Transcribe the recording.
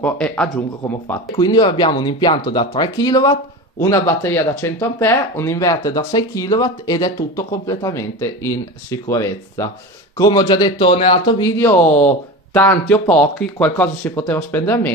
E aggiungo come ho fatto. Quindi ora abbiamo un impianto da 3 kW, una batteria da 100 A, un inverter da 6 kW ed è tutto completamente in sicurezza. Come ho già detto nell'altro video, tanti o pochi, qualcosa si poteva spendere meno.